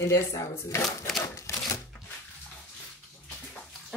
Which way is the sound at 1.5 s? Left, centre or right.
Left.